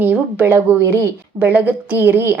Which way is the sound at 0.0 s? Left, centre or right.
Centre.